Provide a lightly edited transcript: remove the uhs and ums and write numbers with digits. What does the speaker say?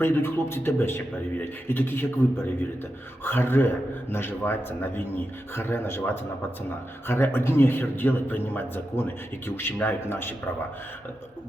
Прийдуть хлопці, тебе ще перевірять. І таких, як ви, перевірите. Харе наживаться на війні, харе наживаться на пацанах, харе од нехер делать приймати закони, які ущемляють наші права.